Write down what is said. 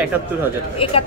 71,000।